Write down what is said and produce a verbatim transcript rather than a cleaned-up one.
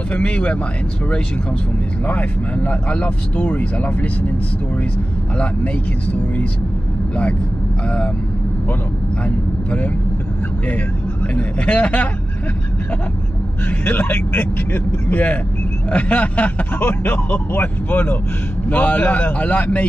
For me, where my inspiration comes from is life, man. Like, I love stories. I love listening to stories. I like making stories. Like, um... Porno. And, pardon? Yeah, innit? You like making? Yeah. Porno. Watch porno. No, I like, I like making.